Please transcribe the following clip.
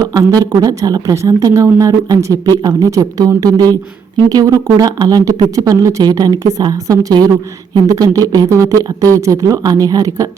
అందరు కూడా చాలా ప్రశాంతంగా ఉన్నారు అని చెప్పి అవని చెప్తూ ఉంటుంది. ఇంకెవరు కూడా అలాంటి పిచ్చి పనులు చేయటానికి సాహసం చేయరు. ఎందుకంటే వేదవతి అత్తయ్య చేతిలో ఆ నిహారిక.